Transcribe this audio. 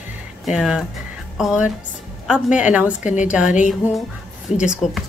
और अब मैं अनाउंस करने जा रही हूँ जिसको।